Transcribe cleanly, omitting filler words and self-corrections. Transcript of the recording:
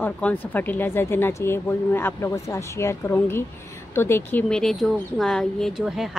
और कौन सा फर्टिलाइज़र देना चाहिए वो भी मैं आप लोगों से आज शेयर करूँगी। तो देखिए मेरे जो ये जो है।